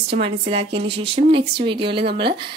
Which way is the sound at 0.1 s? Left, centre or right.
Right.